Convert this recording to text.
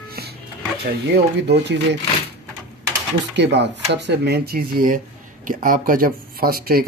अच्छा, ये होगी दो चीज़ें। उसके बाद सबसे मेन चीज़ ये है कि आपका जब फर्स्ट ट्रे।